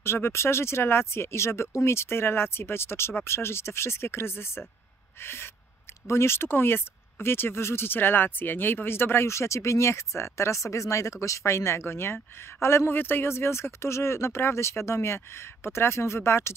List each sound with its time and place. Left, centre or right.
0.0 s speech: left
5.2 s owl: left
6.0 s speech: left